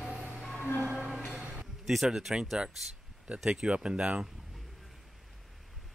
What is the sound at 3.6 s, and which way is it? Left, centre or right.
Speech, right.